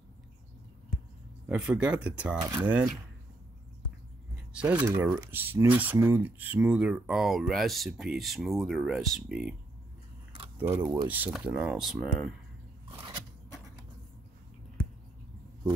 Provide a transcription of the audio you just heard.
I forgot the top, man. It says it's a new smoother, oh, recipe, smoother recipe. Thought it was something else, man.